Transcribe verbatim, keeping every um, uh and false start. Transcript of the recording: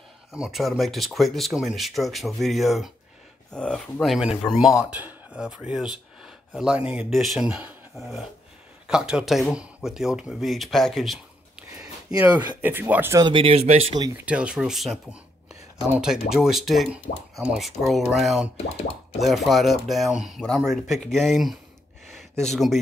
I'm gonna try to make this quick. This is gonna be an instructional video uh, for Raymond in Vermont uh, for his uh, Lightning Edition uh, cocktail table with the Ultimate V H package. You know, if you watch the other videos, basically you can tell it's real simple. I'm gonna take the joystick, I'm gonna scroll around, left, right, up, down. When I'm ready to pick a game, this is gonna be